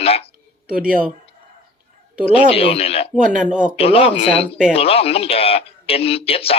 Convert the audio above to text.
นะ ตัวเดียว ตัวรอง ตัวเดียวนี่แหละ งวดนั้นออกตัวรอง 38 ตัวรองมันก็เป็น